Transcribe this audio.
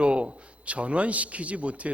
전환시키지 못해.